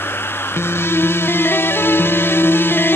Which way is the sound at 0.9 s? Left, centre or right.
Left.